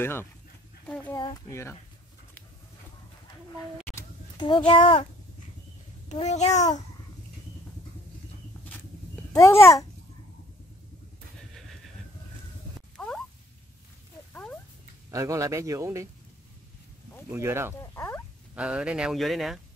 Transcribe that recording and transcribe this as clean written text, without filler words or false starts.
Không? Dưa đâu? Ờ, con lại bé dừa uống đi. Buồn dừa đâu? Ờ, đây nè, buồn dừa đây nè.